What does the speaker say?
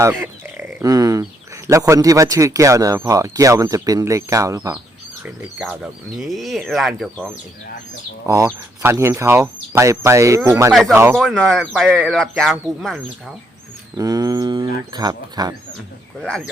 บ แล้วคนที่ว่าชื่อแก้วนะพ่อแก้วมันจะเป็นเลข9หรือเปล่า เป็นเลข9ดอกนี้ลานเจ้าของเอง อ๋อฝันเห็นเขาไปปลูกมันกับเขา ไปสองคนหน่อยไปรับจ้างปลูกมันเขา อืมครับครับ คนล้าน